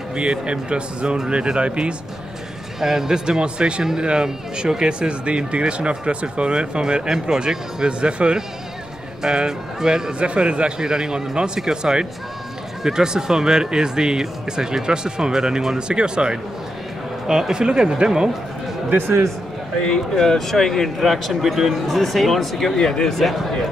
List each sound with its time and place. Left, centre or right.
0.1 s speech: right
2.8 s speech: centre
10.1 s speech: right
20.2 s speech: centre
21.0 s speech: centre
23.1 s speech: centre